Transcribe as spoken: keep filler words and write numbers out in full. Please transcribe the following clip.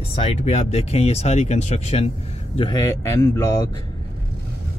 Side पे आप देखें, ये सारी कंस्ट्रक्शन जो है एन ब्लॉक।